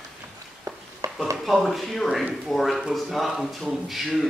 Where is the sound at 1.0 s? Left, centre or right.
Right.